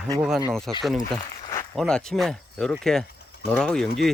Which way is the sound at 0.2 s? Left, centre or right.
Centre.